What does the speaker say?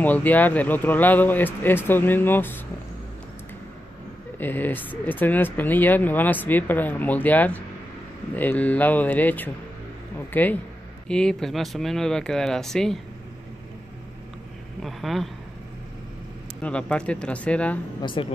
Moldear del otro lado. Estas mismas planillas me van a servir para moldear el lado derecho, ok. Y pues más o menos va a quedar así. Ajá. Bueno, la parte trasera va a ser lo